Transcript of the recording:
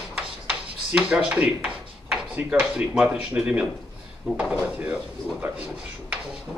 Пси К штрих. Пси К штрих, матричный элемент. Ну, давайте я его так напишу.